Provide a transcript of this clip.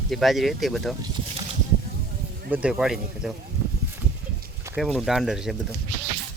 જે બાજરી હતી બધો પાડી નાખ્યો. તો કેવડું દાંડર છે બધું.